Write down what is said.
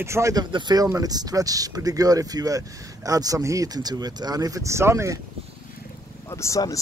I tried the film and it stretched pretty good if you add some heat into it. And if it's sunny, oh, the sun is